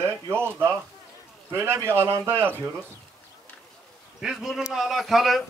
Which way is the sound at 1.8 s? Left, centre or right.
Right.